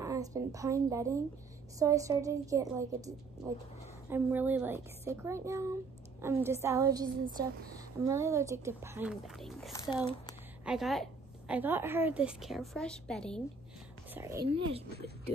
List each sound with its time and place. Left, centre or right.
0.0 s a woman's voice: centre
10.6 s a woman's voice: centre
14.1 s speech: centre
14.9 s speech: right